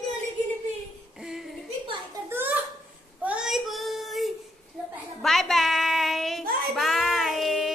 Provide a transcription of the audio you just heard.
Guinea pig bye कर दो। Bye bye. Bye bye bye.